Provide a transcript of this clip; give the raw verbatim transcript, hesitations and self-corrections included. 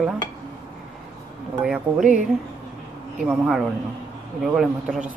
Lo voy a cubrir y vamos al horno. Y luego les muestro el resultado.